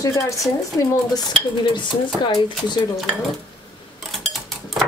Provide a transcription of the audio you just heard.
Ederseniz limon da sıkabilirsiniz. Gayet güzel oluyor.